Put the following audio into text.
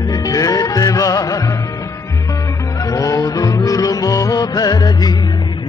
Que te vas con un rumbo perdido.